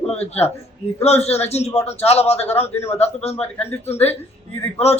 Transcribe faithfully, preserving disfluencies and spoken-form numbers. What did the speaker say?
కుల వివక్ష. ఈ కుల వివక్ష నశించిపోవడం చాలా బాధాకరం. దీన్ని మా దళిత పార్టీ ఖండిస్తుంది. ఇది కుల.